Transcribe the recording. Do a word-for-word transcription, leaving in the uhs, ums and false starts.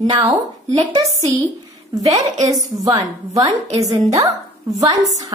Now let us see where is one. one is in the ones house.